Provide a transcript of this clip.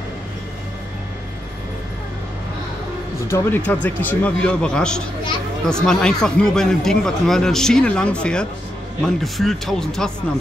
Also da bin ich tatsächlich immer wieder überrascht, dass man einfach nur bei einem Ding, was man an der Schiene lang fährt, man gefühlt 1000 Tasten am